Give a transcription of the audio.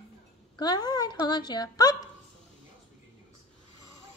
Go ahead. Hold on, Sheila. Pop!